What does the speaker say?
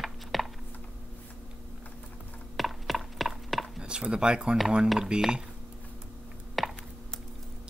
That's where the bicorn horn would be.